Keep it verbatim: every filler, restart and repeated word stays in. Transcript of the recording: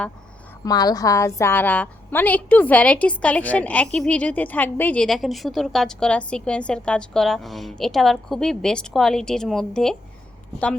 মালহা, জারা, মানে একটু varieties collection একই ভিডিওতে থাকবে। যে দেখেন সুতোর কাজ করা, সিকোয়েন্সের কাজ করা, এটা আবার খুবই বেস্ট কোয়ালিটির মধ্যে। তো।